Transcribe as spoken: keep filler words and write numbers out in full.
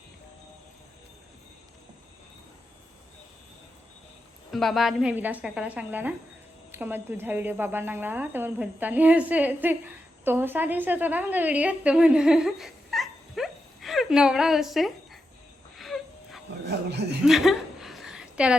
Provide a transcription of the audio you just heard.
बाबा आज मी विलास काकाला सांगला ना का मग तुझा व्हिडिओ बाबा नांगला तर मग भरताना असे ते तो असा दिसत होता ना व्हिडिओ तो म्हण नवरा असे त्याला.